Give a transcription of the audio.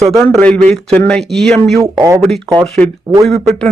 Southern Railway Chennai EMU Avadi car shed ஓய்வு பெற்ற